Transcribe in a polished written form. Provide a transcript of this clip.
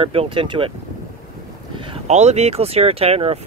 Built into it. All the vehicles here at Titan are